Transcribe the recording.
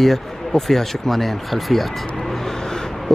وفيها شكمانين خلفيات.